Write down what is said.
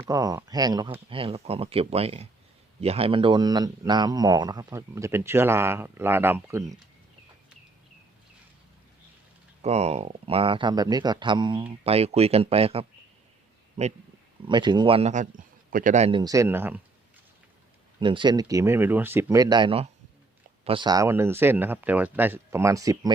ก็แห้งแล้วครับ แห้งแล้วก็มาเก็บไว้ อย่าให้มันโดนน้ำหมอกนะครับ เพราะมันจะเป็นเชื้อราราดำขึ้น ก็มาทำแบบนี้ก็ทำไปคุยกันไปครับ ไม่ถึงวันนะครับ ก็จะได้หนึ่งเส้นนะครับ หนึ่งเส้นนี่กี่เมตรไม่รู้10 เมตรได้เนาะ ภาษาว่าหนึ่งเส้นนะครับ แต่ว่าได้ประมาณ10 เมตร